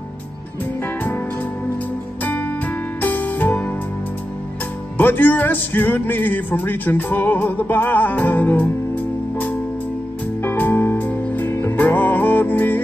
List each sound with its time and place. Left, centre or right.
3.0 s music: left
4.9 s music: left
10.4 s music: left